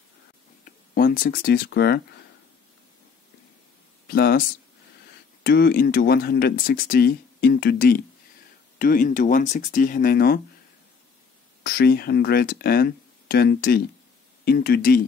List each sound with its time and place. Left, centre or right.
0.7 s speech: left
4.1 s speech: left
5.4 s speech: left
11.6 s speech: left